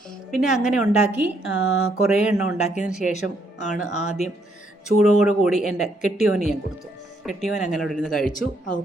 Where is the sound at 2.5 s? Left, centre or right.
Left.